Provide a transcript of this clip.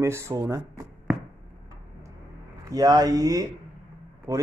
Começou, né? E aí, por